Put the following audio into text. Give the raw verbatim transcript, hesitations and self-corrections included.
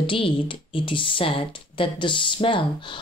Deed, it is said that the smell.